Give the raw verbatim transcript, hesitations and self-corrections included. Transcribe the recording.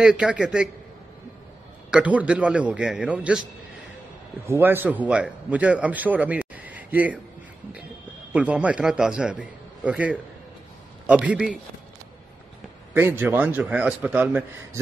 क्या कहते हैं, कठोर दिल वाले हो गए हैं, you know, just हुआ है सो हुआ है। मुझे I am sure, I mean ये पुलवामा इतना ताज़ा है अभी, ओके, अभी भी कई जवान जो हैं अस्पताल में।